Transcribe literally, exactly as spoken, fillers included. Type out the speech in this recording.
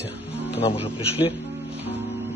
К нам уже пришли.